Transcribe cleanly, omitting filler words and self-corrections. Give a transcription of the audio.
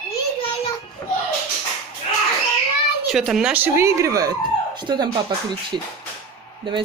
Что там, наши выигрывают? Что там папа кричит? Давай.